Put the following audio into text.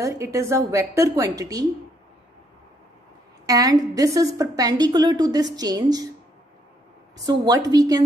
It is a vector quantity and this is perpendicular to this change. So what we can